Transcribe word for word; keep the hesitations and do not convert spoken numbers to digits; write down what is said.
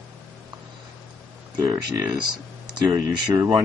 There she is. Are you sure want?